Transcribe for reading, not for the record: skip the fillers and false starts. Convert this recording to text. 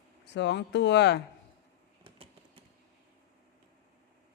2 ตัว